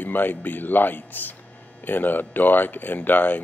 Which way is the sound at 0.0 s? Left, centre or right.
Left.